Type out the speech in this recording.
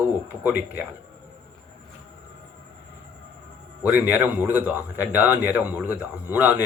ஒப்பு கொடுக்கிறாள். ஒரு நேரம் முழுகுதான், ரெண்டாம் நேரம் முழுகுதான், மூணாம்.